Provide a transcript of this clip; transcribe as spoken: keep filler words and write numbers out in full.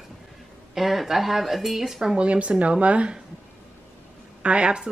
And I have these from Williams Sonoma. I absolutely